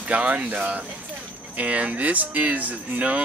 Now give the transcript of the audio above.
Uganda, and this is known.